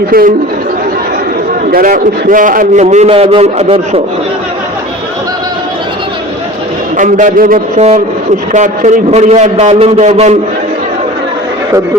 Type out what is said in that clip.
যারা উসওয়া আর নমুনা এবং আদর্শ। আমরা যে বছর মিশকাত শরীফ হরিয়ার দারুল দেওবন্দ 14।